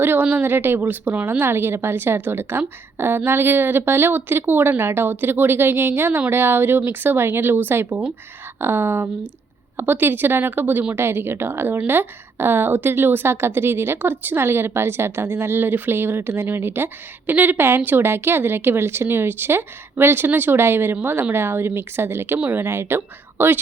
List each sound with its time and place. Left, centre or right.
0.0 s a woman's voice: right